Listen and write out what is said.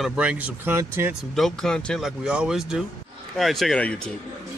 Gonna bring you some content, some dope content like we always do. All right, check it out, YouTube.